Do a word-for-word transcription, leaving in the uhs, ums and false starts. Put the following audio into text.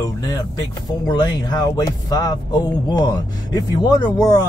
Now, big four-lane Highway five oh one. If you wonder where